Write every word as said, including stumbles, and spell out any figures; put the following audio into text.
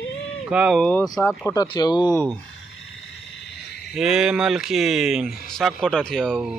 का हो, साग खोटत हऊ? ए मलकिन, साग खोटत हऊ।